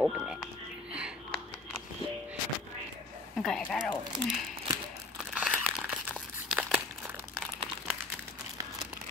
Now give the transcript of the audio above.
Open it. Okay, I gotta open.